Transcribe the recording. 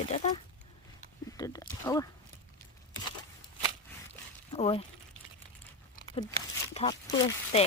เดี๋ยวนะ โอ้ย โอ้ย เพิ่นทับเปื่อยแต